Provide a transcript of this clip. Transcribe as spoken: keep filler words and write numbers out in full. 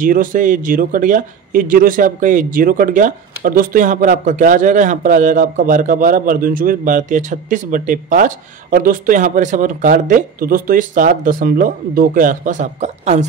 Zero से ये zero cut गया, ये जीरो से आपका ये जीरो कट गया, और दोस्तों यहाँ पर आपका क्या आ जाएगा, यहाँ पर आ जाएगा आपका बारह का बारह, बारह दूनी चौबीस, बारह तिया छत्तीस बटे पाँच। और दोस्तों यहाँ पर इसे अपन काट दे तो दोस्तों ये सात दशमलव दो के आसपास आपका आंसर।